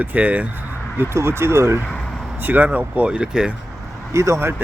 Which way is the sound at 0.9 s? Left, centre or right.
Right.